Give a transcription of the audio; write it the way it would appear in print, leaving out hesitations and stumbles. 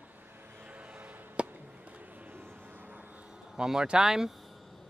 One more time.